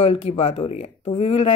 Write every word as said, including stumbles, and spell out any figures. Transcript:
Girl की बात हो रही है, तो we will.